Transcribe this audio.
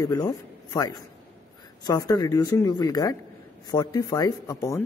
Table of 5. So after reducing you will get 45 upon.